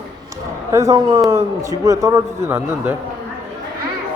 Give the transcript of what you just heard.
혜성은 지구에 떨어지진 않는데.